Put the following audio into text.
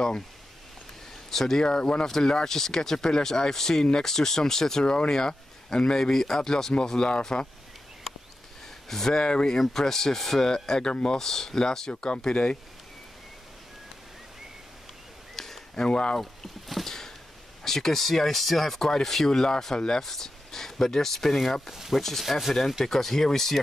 Long. So they are one of the largest caterpillars I've seen, next to some Citheronia and maybe Atlas moth larvae. Very impressive egger moths, Lasiocampidae. And wow, as you can see, I still have quite a few larvae left, but they're spinning up, which is evident because here we see a